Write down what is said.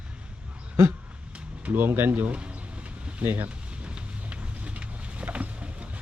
รวมกันอยู่ นี่ครับ